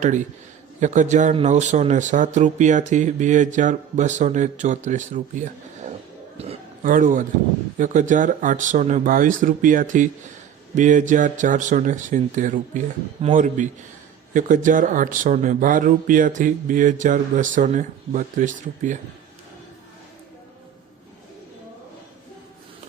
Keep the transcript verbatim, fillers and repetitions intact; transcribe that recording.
પાટડી એક હજાર નવસો ને સાત રૂપિયાથી બે હજાર બસો ને ચોત્રીસ રૂપિયા. હળવદ એક હજાર આઠસો ને બાવીસ રૂપિયાથી બે હજાર ચારસો ને સિત્તેર રૂપિયા. મોરબી એક હજાર આઠસો ને બાર રૂપિયાથી બે હજાર બસો ને બત્રીસ રૂપિયા.